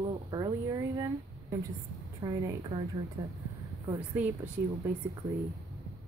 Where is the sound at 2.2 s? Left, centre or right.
Centre.